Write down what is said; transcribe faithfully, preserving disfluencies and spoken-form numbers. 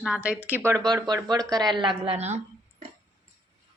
आता इतकी बडबड बडबड करायला लागला ना.